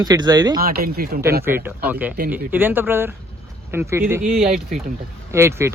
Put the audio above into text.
Feets ఇది? 10 feet ఉంటుంది. 10 feet, okay. 10 feet. ఇది ఎంత బ్రదర్? 10 ఫీట్? ఇది 8 ఫీట్ ఉంటుంది. 8 ఫీట్.